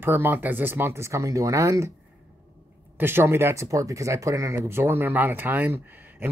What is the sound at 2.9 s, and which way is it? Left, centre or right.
Speech, right.